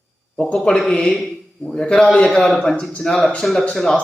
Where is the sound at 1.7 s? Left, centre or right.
Centre.